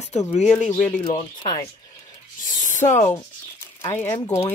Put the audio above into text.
A really, really long time. So I am going.